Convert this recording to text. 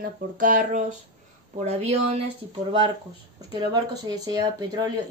Por carros, por aviones y por barcos, porque los barcos se lleva petróleo.